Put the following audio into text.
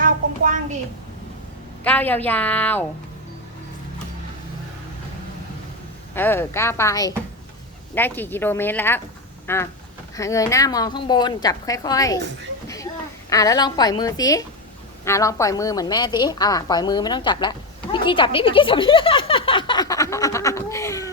ก้าวกว้างๆดิ ก้าวยาวๆ เออก้าวไป ได้กี่กิโลเมตรแล้ว อ่ะเงยหน้ามองข้างบนจับค่อยๆ อ่ะแล้วลองปล่อยมือสิ อ่ะลองปล่อยมือเหมือนแม่สิอ่ะปล่อยมือไม่ต้องจับแล้วพี่กี้จับดิพี่กี้จับดิ